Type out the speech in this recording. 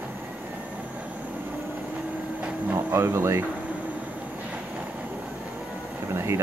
Not overly having to heat